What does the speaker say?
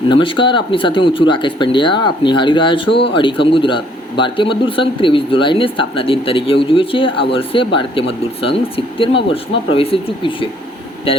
નમસ્કાર, આપની સાથે હું છું રાકેશ પંડ્યા. આપ નિહાળી રહ્યા છો અડીખમ ગુજરાત. ભારતીય મજદૂર સંઘ 23 જુલાઈને સ્થાપના દિન તરીકે ઉજવે છે. આ વર્ષે ભારતીય મજદૂર સંઘ 70મા વર્ષમાં પ્રવેશી ચૂક્યું છે, ત્યારે.